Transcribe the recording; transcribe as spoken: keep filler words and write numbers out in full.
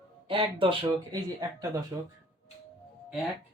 এক দশক, এই যে একটা দশক, এক।